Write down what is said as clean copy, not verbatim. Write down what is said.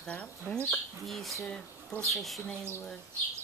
Gedaan. Leuk. Die is professioneel.